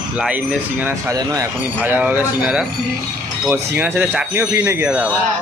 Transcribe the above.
Line দিয়ে সিঙ্গারা সাজানো, এখনই ভাজা হবে সিঙ্গারা। ও সিঙ্গারার সাথে চাটনিও ফ্রি নাকি দাদা?